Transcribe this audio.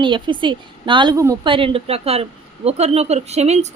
ఎఫెసీ 4:32 ప్రకారం ఒకరినొకరు క్షమించు.